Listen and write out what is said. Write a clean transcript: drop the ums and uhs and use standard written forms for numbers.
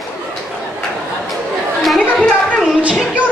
मैंने कहा फिर आपने मूछें क्यों?